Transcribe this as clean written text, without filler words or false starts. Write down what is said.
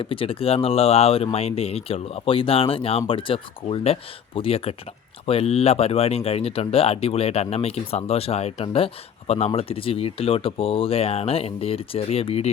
പഠിപ്പിച്ചെടുക്കുക എന്നുള്ള ആ ഒരു മൈൻഡ് എനിക്കുള്ളൂ. അപ്പോൾ ഇതാണ് ഞാൻ പഠിച്ച സ്കൂളിന്റെ പുതിയ കെട്ടിടം. അപ്പോൾ എല്ലാ പരിപാടിയും കഴിഞ്ഞിട്ടുണ്ട്. അടിപൊളിയായിട്ട് അന്നമ്മയ്ക്കും സന്തോഷമായിട്ടുണ്ട്. അപ്പോൾ നമ്മൾ തിരിച്ച് വീട്ടിലോട്ട് പോവുകയാണ്. എന്റെ ഒരു ചെറിയ വീഡിയോ.